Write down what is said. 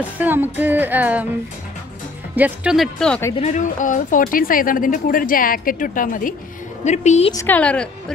Dress നമുക്ക് just ഒന്ന് ഇട്ട് നോക്കാം. ഇതിനൊരു 14 സൈസാണ്. ഇതിന്റെ കൂടെ ഒരു ജാക്കറ്റ് ഇട്ടാൽ മതി. ഇതൊരു പീച്ച് കളറ്.